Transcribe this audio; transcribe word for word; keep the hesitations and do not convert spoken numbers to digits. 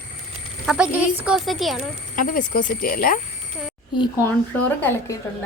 അപ്പൊ ഇത് വിസ്കോസിറ്റി ആണോ? അത് വിസ്കോസിറ്റി അല്ല. ഈ കോൺഫ്ലോർ കലക്കിയിട്ടുണ്ട്.